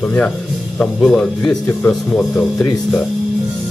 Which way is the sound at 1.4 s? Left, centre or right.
Left.